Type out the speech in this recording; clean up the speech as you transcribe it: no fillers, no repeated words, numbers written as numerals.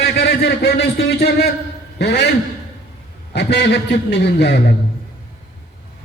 काय करायचं रे? कोण तू विचारणार हो बाई, आपल्याला गपचूप निघून जावं लागेल.